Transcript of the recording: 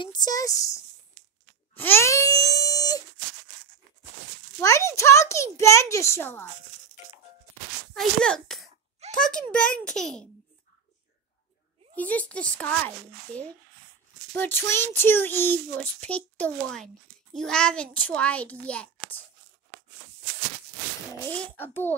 Princess? Hey! Why did Talking Ben just show up? Hey, look. Talking Ben came. He's just disguised, dude. Between two evils, pick the one you haven't tried yet. Okay, a boy.